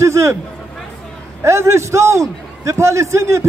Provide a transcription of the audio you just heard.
Every stone the Palestinian